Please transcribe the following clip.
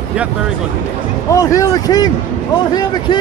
Yeah, very good. All hail the king! All hail the king!